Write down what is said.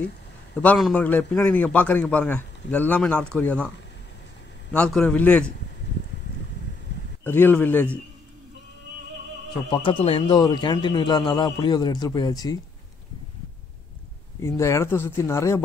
இது பாருங்க நண்பர்களே, பின்னாடி நீங்கள் பார்க்குறீங்க பாருங்கள், இது எல்லாமே நார்த் கொரியா தான். North Korea village, real village. So பக்கத்தில் எந்த ஒரு கேன்டீனும் இல்லாதனால புளியோதரை எடுத்துகிட்டு போயாச்சு. இந்த இடத்த சுற்றி நிறைய.